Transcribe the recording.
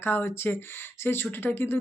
হচ্ছে। সেই ছুটিটা কিন্তু।